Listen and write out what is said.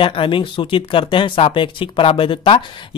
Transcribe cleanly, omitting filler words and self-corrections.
Aiming सूचित करते हैं सापेक्षिक परावैद्युतता।